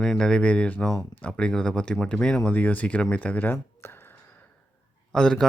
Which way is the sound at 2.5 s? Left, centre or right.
Left.